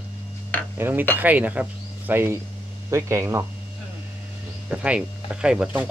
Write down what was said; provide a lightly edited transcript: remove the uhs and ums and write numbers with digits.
เดี๋ยวต้องมีตะไคร้นะครับ ใส่ตวยแก๋งเนาะ ตะไคร้บ่ต้อง